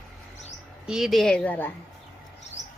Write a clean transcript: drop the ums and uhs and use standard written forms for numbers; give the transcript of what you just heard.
ED आहे जरा.